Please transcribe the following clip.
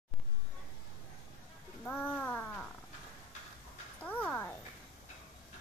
বা তাই।